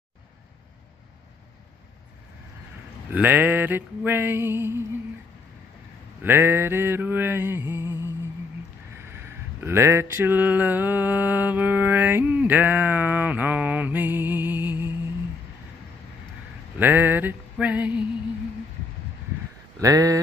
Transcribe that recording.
Let it rain, let it rain. Let your love rain down on me. Let it rain, let